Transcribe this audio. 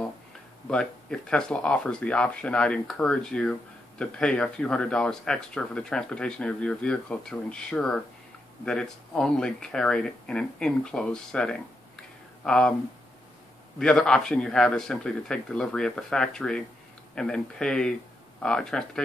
But if Tesla offers the option, I'd encourage you to pay a few hundred dollars extra for the transportation of your vehicle to ensure that it's only carried in an enclosed setting. The other option you have is simply to take delivery at the factory and then pay transportation.